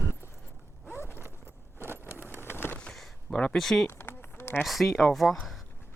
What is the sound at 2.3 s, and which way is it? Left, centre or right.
Vehicle, left.